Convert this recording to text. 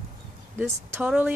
This totally